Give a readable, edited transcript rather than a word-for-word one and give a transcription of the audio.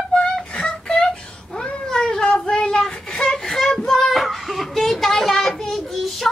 Bonne croquette. Elles avaient l'air très très bonnes. Dedans, il y avait du